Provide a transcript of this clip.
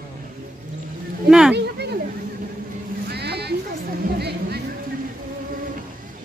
না।